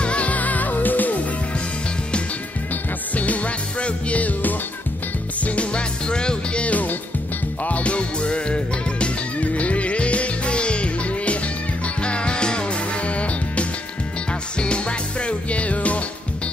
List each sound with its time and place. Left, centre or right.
0.0 s music: left
3.2 s music: left
5.4 s music: left